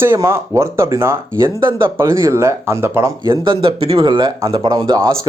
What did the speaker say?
நிச்சயமாக ஒர்த் அப்படின்னா எந்தெந்த பகுதிகளில் அந்த படம், எந்தெந்த பிரிவுகளில் அந்த படம் வந்து ஆஸ்கர்.